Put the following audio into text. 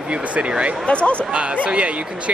View the city, right? That's awesome. So yeah, you can change.